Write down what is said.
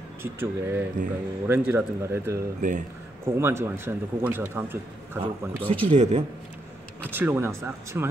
뒤쪽에 그러니까 이 오렌지라든가 레드 그거만 지금 안 칠했는데 그건 제가 다음 주에 가져올 거니까. 색칠을 해야 돼요? 붓칠로 그냥 싹 칠만.